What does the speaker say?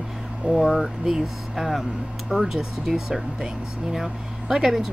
or these urges to do certain things, you know. Like I mentioned